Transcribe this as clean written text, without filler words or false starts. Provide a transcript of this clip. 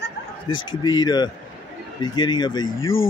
This could be the beginning of a huge.